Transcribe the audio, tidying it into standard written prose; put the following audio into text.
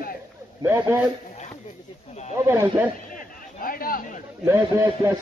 No ball, no ball sir, no ball plus.